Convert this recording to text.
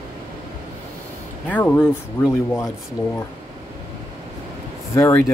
Narrow roof, really wide floor. Very